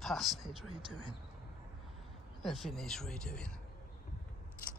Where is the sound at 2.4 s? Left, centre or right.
Centre.